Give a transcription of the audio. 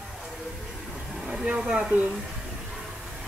Đeo ra tường.